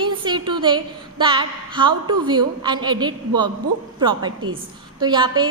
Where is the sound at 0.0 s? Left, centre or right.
Centre.